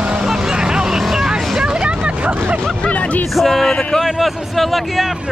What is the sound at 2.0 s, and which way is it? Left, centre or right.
Vehicle, right.